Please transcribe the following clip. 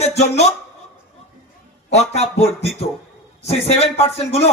জন্য ওয়াকফ বোর্ড দিত। সেই 7% গুলো।